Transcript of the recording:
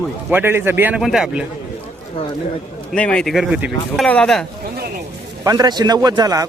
वडाळीचं बियाणं कोणतं आहे आपलं? नाही माहिती, घरगुती बियाणं. चला दादा, 1590 झाला.